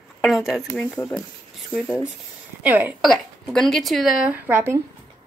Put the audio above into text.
I don't know if that's a green code, but screw those. Anyway, okay, we're gonna get to the wrapping.